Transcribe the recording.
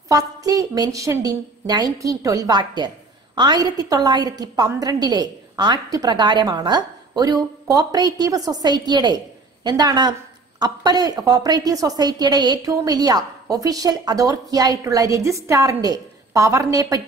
Firstly mentioned in 1912 Act. 1912-ലെ act പ്രകാരമാണ് ഒരു cooperative സൊസൈറ്റിയുടെ എന്താണ് കോപ്പറേറ്റീവ് സൊസൈറ്റിയുടെ ഏറ്റവും വലിയ ഒഫീഷ്യൽ അതോറിറ്റി ആയിട്ടുള്ള രജിസ്ട്രാറിന്റെ പവറിനെ പറ്റി.